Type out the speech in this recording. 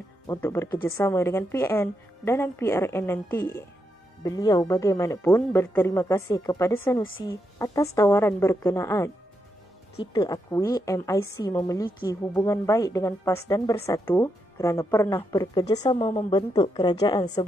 untuk bekerjasama dengan PN dalam PRN nanti. Beliau bagaimanapun berterima kasih kepada Sanusi atas tawaran berkenaan. Kita akui MIC memiliki hubungan baik dengan PAS dan Bersatu kerana pernah bekerjasama membentuk kerajaan.